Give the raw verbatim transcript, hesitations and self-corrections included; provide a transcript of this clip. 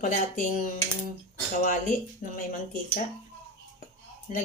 Pala ating kawali na may mantika.